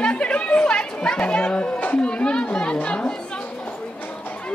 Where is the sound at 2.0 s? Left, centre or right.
Left.